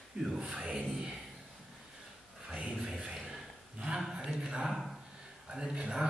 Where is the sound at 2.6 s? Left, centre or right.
Right.